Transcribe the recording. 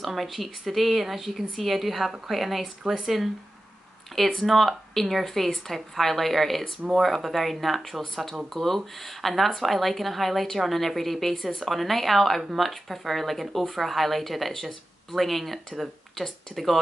On my cheeks today, and as you can see, I do have quite a nice glisten. It's not in your face type of highlighter, it's more of a very natural, subtle glow, and that's what I like in a highlighter on an everyday basis. On a night out, I would much prefer like an Ofra highlighter that is just blinging to the god.